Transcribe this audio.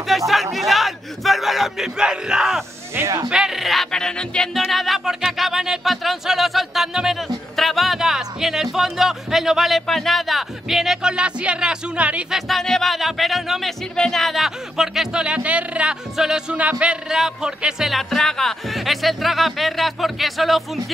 ¡César Millán! ¡Férmelo en mi perra! En tu perra, pero no entiendo nada porque acaba en el patrón solo soltándome trabadas. Y en el fondo él no vale pa' nada. Viene con la sierra, su nariz está nevada, pero no me sirve nada porque esto le aterra. Solo es una perra porque se la traga. Es el tragaperras porque solo funciona.